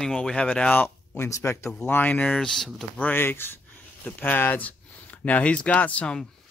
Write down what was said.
While we have it out, we inspect the liners, the brakes, the pads. Now he's got some.